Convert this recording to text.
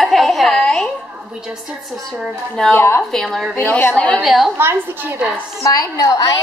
Okay, hi. We just did sister, no, family reveal. Family reveal. Mine's the cutest. Mine, no, I